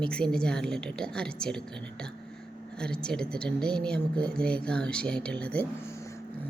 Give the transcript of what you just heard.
മിക്സീന്റെ ജാറിലിട്ടിട്ട് അരച്ചെടുക്കുകയാണ് കേട്ടോ. അരച്ചെടുത്തിട്ടുണ്ട്. ഇനി നമുക്ക് ഇതിലേക്ക് ആവശ്യമായിട്ടുള്ളത്.